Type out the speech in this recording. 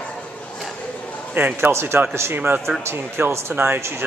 And Kelsey Takashima, 13 kills tonight. She